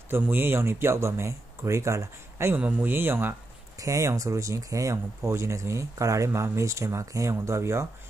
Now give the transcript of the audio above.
သူမူရင်းရောင်တွေပျောက်သွားမယ် gray color။ အဲ့ဒီမှာမူရင်းရောင်ကခရမ်းရောင်ဆိုလို့ရှိရင်ခရမ်းရောင်ကိုပေါ်ခြင်းနဲ့ဆိုရင် color ထဲမှာ mix ထဲမှာခရမ်းရောင်ကိုသွားပြီးတော့